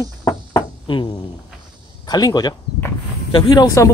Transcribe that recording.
갈린 거죠. 자, 휠하우스 한번.